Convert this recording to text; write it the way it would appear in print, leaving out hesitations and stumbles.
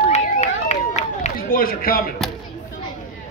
These boys are coming.